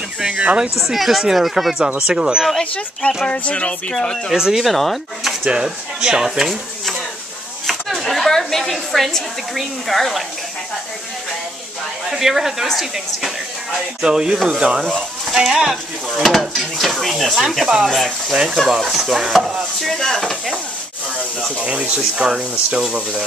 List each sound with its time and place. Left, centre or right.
0.3 s speech: right
0.7 s speech: centre
2.0 s speech: centre
3.0 s speech: centre
3.3 s speech: left
3.9 s speech: centre
4.3 s speech: centre
5.4 s speech: centre
8.0 s a woman's voice: centre
12.1 s speech: centre
14.8 s speech: centre
18.3 s speech: centre
19.8 s speech: centre
22.1 s speech: centre